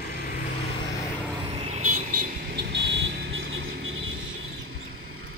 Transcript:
(no speech)